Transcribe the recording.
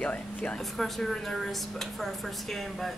feeling? Of course, we were nervous for our first game, but